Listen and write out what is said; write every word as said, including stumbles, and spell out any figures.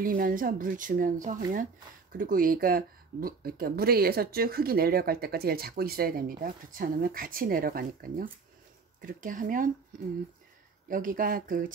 올리면서 물 주면서 하면, 그리고 얘가 무, 이렇게 물에 의해서 쭉 흙이 내려갈 때까지 얘를 잡고 있어야 됩니다. 그렇지 않으면 같이 내려가니까요. 그렇게 하면 음, 여기가 그.